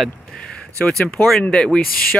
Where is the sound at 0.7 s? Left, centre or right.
Left.